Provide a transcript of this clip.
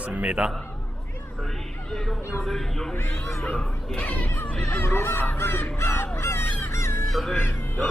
있습니다. 저희 세종해운을 이용해주시는 여러분께 진심으로 감사드립니다. 저는.